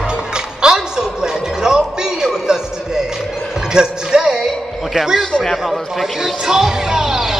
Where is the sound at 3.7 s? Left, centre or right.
Right.